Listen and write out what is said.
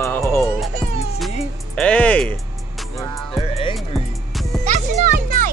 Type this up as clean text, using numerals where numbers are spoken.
You see? Hey! They're angry. That's not nice.